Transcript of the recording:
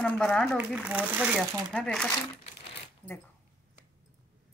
Number and होगी, बहुत बढ़िया सूट है बेकती। देखो।